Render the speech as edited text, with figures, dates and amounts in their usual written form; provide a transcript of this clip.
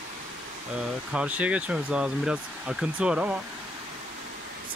Karşıya geçmemiz lazım. Biraz akıntı var ama.